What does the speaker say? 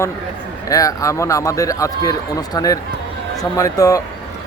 এমন আমাদের আজকের অনুষ্ঠানের সম্মানিত।